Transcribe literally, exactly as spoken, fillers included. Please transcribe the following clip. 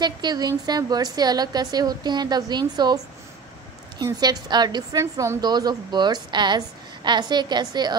Insect के wings हैं birds से अलग कैसे होते हैं? The wings of insects are different from those of birds as, ऐसे कैसे?